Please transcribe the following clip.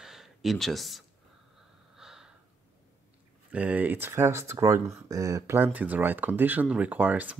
inches. It's fast growing plant in the right condition, requires